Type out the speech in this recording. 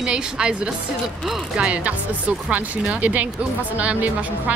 Nation. Also, das ist hier so, oh, geil. Das ist so crunchy, ne? Ihr denkt, irgendwas in eurem Leben war schon crunchy.